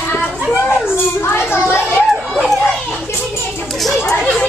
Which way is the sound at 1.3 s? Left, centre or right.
Left.